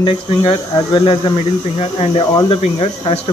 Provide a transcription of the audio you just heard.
Index finger as well as the middle finger and all the fingers has to